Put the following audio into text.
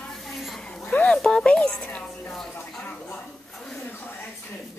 Hi, Bobbies.